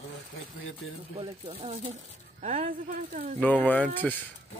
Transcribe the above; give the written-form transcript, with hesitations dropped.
Ah, se fueron con No manches.